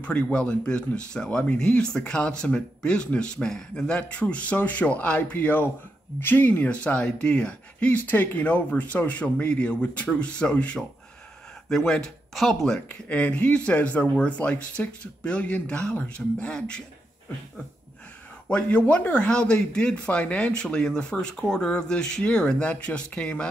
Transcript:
Pretty well in business, though. I mean, he's the consummate businessman, and that Truth Social IPO, genius idea. He's taking over social media with Truth Social. They went public, and he says they're worth like $6 billion. Imagine. Well, you wonder how they did financially in the first quarter of this year, and that just came out.